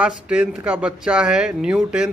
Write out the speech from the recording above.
Class 10th का बच्चा है, न्यू 10th।